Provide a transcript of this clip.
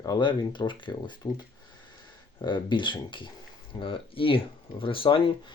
Але він трошки ось тут більшенький. І в Ресані.